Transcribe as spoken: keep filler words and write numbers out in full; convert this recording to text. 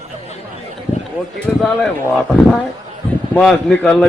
वकील झालाय बुवा आता काय मास निकाल.